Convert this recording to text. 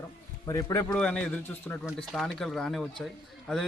మరి ఎప్పుడెప్పుడు అని ఎదురు చూస్తున్నటువంటి స్థానికలు రానే వచ్చాయి. అదే.